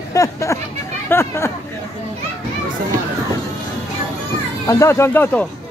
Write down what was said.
Andato, andato.